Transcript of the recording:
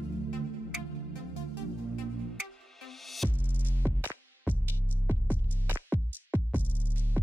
(no speech)